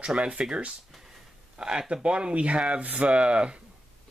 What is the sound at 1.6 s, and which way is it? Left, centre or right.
Speech, right.